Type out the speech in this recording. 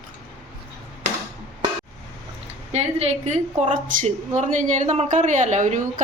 ഞാനിതിലേക്ക് കുറച്ച് എന്ന് പറഞ്ഞു കഴിഞ്ഞാൽ നമ്മൾക്കറിയാമല്ലോ, ഒരു